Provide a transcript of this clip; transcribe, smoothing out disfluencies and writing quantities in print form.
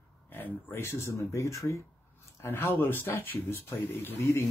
and racism and bigotry, and how those statues played a leading